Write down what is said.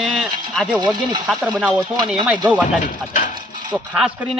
આજે ઓર્ગેનિક ખાતર બનાવો છો અને એમાંય ગૌ આધારિત ખાતર, તો ખાસ કરીને.